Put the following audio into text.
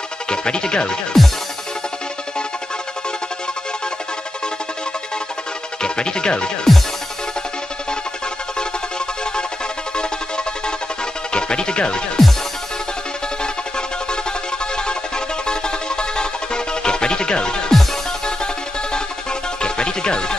Get ready to go. Get ready to go. Get ready to go. Get ready to go. Get ready to go.